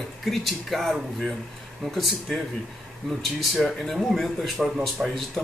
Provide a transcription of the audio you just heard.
Criticar o governo. Nunca se teve notícia em nenhum momento da história do nosso país de